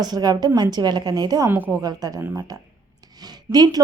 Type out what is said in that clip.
వస్తుంది కాబట్టి మంచి వెలకనేది అమ్ముకోగలుగుతాడు అనమాట. దీంట్లో.